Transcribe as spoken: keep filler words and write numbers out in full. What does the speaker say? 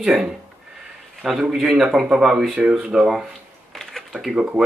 Dzień. Na drugi dzień napompowały się już do takiego kółeczka.